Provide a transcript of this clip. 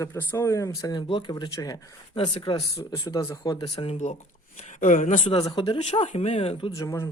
Запресовуємо сайлентблоки в рычаги. У нас якраз сюди заходить сайлентблок. У нас сюди заходить рычаг, і ми тут вже можемо.